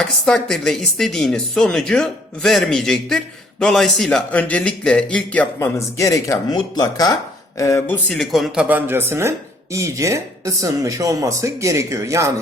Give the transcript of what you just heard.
Aksi takdirde istediğiniz sonucu vermeyecektir. Dolayısıyla öncelikle ilk yapmanız gereken mutlaka bu silikon tabancasının iyice ısınmış olması gerekiyor. Yani